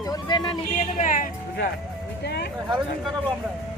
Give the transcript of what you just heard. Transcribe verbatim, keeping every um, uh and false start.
চলবে না, নিভিয়ে দেবে। ওইটা। হ্যালোজিন কাটাবো আমরা।